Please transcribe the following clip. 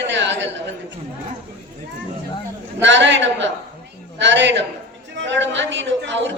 ಆಗಲ್ಲ. ಒಂದು ನಿಮಿಷ. ನಾರಾಯಣಮ್ಮ, ನಾರಾಯಣಮ್ಮ, ನೋಡಮ್ಮ, ನೀನು ಅವ್ರ.